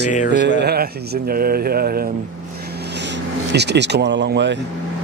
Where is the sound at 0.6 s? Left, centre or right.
Right.